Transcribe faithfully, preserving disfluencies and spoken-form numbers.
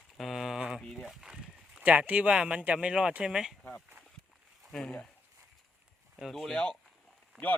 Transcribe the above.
เออ ปีเนี้ย จากที่ว่ามันจะไม่รอดใช่ไหม ครับ อืม เนี่ย โอเค ดูแล้ว